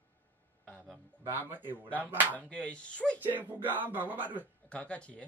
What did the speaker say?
Abamukuba. Bamu ewulaba. Bamukuba swi. Kyenkugamba. Kakati.